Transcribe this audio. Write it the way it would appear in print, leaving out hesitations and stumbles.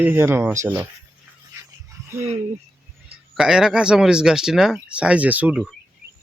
হেন আছে লাউ। এরা কাঁচামরিচ গাছটি না সাইজে শুধু।